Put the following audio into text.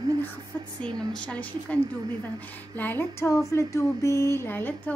מיני חפצים, למשל יש לי כאן דובי, לילה טוב לדובי, לילה טוב.